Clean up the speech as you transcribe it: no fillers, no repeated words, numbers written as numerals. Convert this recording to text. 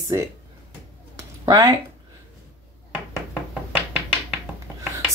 It, right?